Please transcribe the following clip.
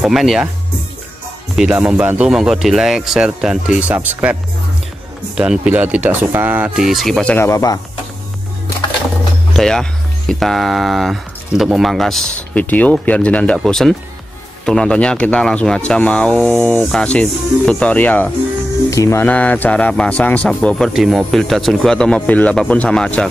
Komen ya. Bila membantu monggo di like, share, dan di subscribe. Dan bila tidak suka di skip aja nggak apa-apa. Udah ya, kita untuk memangkas video biar jenengan tidak bosen untuk nontonnya, kita langsung aja mau kasih tutorial gimana cara pasang subwoofer di mobil Datsun Go atau mobil apapun sama aja.